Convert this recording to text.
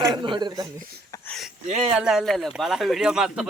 ನೋಡಿರ್ತಾನೆ. ಏ ಅಲ್ಲ ಅಲ್ಲ ಅಲ್ಲ, ಬಲ ವಿಡಿಯೋ ಮಾತು.